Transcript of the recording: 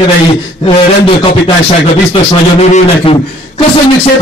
Rendőrkapitányságra biztos nagyon örül nekünk. Köszönjük szépen!